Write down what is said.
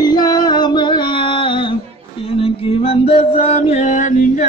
தெரியாம எனக்கு வந்த சாமிய நீங்க.